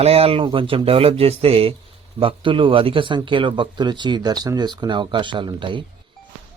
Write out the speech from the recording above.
ఆలయాలను కొంచెం డెవలప్ చేస్తే భక్తులు అధిక సంఖ్యలో భక్తులు వచ్చి దర్శనం చేసుకునే అవకాశాలు ఉంటాయి.